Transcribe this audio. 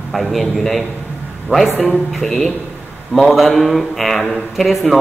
ໄປຮຽນຢູ່ໃນ Lesson 3 Modern and Traditional.